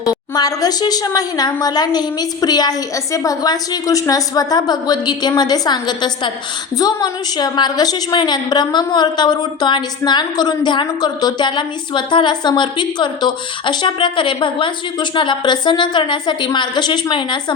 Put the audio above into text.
मार्गशीर्ष महिना मला नेहमीच प्रिय आहे असे भगवान श्रीकृष्ण स्वतः भगवद्गीतेमध्ये सांगत असतात. जो मनुष्य मार्गशीर्ष महिन्यात ब्रह्ममुहूर्तावर उठतो आणि स्नान करून ध्यान करतो त्याला मी स्वतःला समर्पित करतो. अशा प्रकारे भगवान श्रीकृष्णाला प्रसन्न करण्यासाठी मार्गशीर्ष महिना.